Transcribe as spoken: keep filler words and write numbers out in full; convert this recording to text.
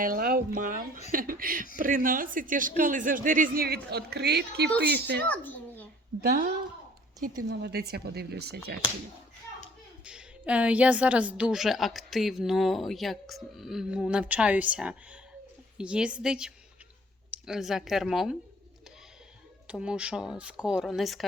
I love mom. Приносить із школи завжди різні від відкритки пише. Тут ще один є. Да? Ті ти молодець, я подивлюся, дякую. Е, Я зараз дуже активно як, ну, навчаюся їздить за кермом, тому що скоро, не скажу.